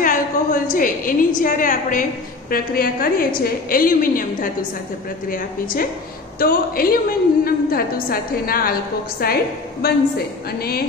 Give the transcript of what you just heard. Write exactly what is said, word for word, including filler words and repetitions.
Alcohol છે એની જ્યારે આપણે પ્રક્રિયા કરીએ છીએ, એલ્યુમિનિયમ ધાતુ સાથે પ્રક્રિયા આપી છે, તો એલ્યુમિનિયમ ધાતુ સાથેના આલ્કોક્સાઇડ બનશે અને.